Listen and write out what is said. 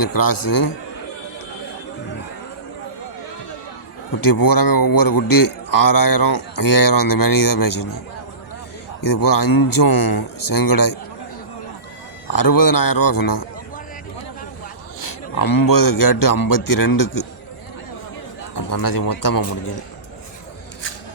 Cross குட்டி பூராமே ஒவ்வொரு குட்டி 6000 5000 அந்த மாதிரி தான் பேசணும். இது பூரா அஞ்சும் செங்கடாய். 60,000 ரூபா சொன்னாங்க. 50 கேட்டு 52க்கு அந்த அண்ணாச்சி மொத்தமாக முடிஞ்சது.